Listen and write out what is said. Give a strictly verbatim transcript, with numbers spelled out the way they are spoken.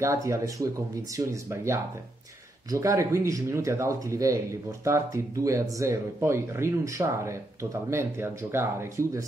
Alle sue convinzioni sbagliate. Giocare quindici minuti ad alti livelli, portarti due a zero e poi rinunciare totalmente a giocare, chiudersi.